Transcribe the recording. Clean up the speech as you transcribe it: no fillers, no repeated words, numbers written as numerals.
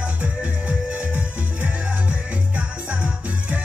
Quédate en casa.